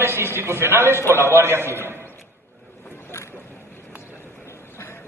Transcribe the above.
Institucionales con la Guardia Civil.